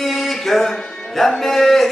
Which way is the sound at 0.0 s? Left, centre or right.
Centre.